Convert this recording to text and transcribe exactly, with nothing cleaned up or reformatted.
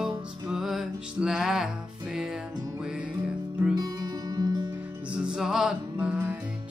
Rose bush laughing with bruises on my.